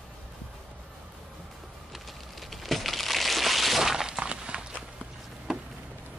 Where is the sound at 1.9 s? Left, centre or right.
Centre.